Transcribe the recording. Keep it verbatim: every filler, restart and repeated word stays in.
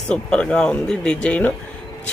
సూపర్గా ఉంది డిజైన్.